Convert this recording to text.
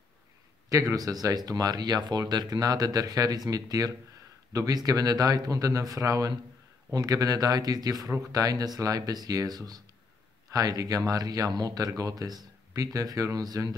Gegrüßet seist du, Maria, voll der Gnade, der Herr ist mit dir. Du bist gebenedeit unter den Frauen, und gebenedeit ist die Frucht deines Leibes, Jesus. Heilige Maria, Mutter Gottes, bitte für uns Sünder,